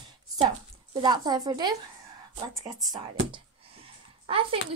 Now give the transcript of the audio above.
So, without further ado, let's get started. I think we